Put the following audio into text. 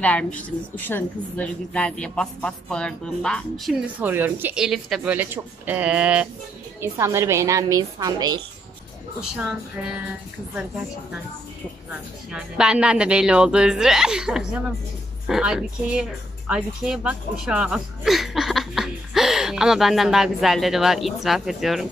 Vermiştiniz Uşak'ın kızları güzel diye bas bas bağırdığımda. Şimdi soruyorum ki Elif de böyle çok insanları beğenen bir insan değil. Uşak'ın kızları gerçekten çok güzelmiş yani. Benden de belli oldu üzere. Canım, Aybüke'ye bak, Uşak'a al. Ama benden daha güzelleri var, itiraf ediyorum.